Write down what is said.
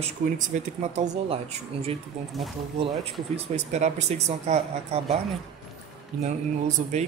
Acho que o único que você vai ter que matar o volátil. Um jeito bom de matar o volátil que eu fiz foi esperar a perseguição acabar, né? E não uso o veículo.